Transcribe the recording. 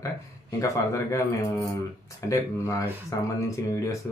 ఇంకా ఫర్దర్గా మేము అంటే మాకు సంబంధించిన వీడియోస్.